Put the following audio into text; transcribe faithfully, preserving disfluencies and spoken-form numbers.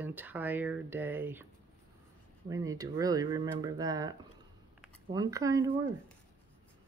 Entire day. We need to really remember that. One kind word.